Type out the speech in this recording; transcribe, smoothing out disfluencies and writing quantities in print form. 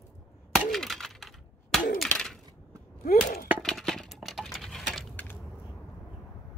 (no speech)